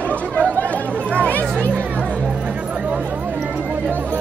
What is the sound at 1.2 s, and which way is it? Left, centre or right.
Speech, left.